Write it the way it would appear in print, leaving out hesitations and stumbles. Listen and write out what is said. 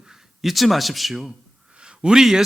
잊지 마십시오. 우리